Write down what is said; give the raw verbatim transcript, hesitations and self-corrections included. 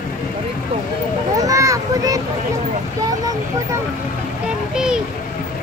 Mama, ako din. Lagyanan ko ng candy.